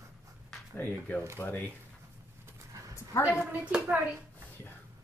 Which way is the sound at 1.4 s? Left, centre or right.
Left.